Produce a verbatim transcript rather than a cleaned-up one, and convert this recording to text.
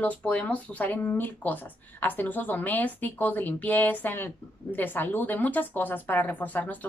Los podemos usar en mil cosas, hasta en usos domésticos, de limpieza, en el, de salud, de muchas cosas para reforzar nuestros